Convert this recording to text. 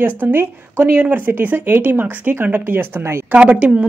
చేస్తుంది, కొన్ని యూనివర్సిటీస్ 80 మార్క్స్కి కండక్ట్ చేస్తున్నాయి. కాబట్టి